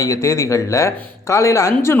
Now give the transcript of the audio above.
தேதிகளில் காலையில் 5.